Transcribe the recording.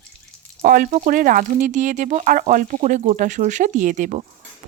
অল্প করে রাঁধুনি দিয়ে দেব আর অল্প করে গোটা সর্ষে দিয়ে দেব।